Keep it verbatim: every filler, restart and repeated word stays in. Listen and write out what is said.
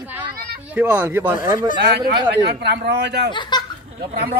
Keep on, keep on. Em em ឲ្យឲ្យប្រាំរយទៅយកប្រាំរយ។